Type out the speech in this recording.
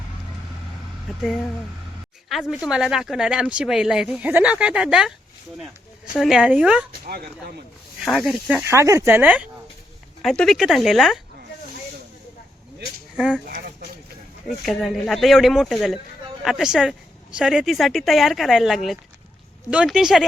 आता आज मी तुम्हाला दाखवणार आहे आमची बैल आहे. ह्याचं नाव काय दादा? सोन्या. सोन्या. आणि हो हा घरचा ना? आणि तो विकत आणलेला? हा, विकत आणलेला. आता एवढे मोठे झाले. आता शर्यतीसाठी तयार करायला लागलेत. दोन तीन शर्यत.